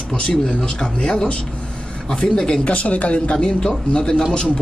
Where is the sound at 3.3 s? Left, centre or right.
Centre.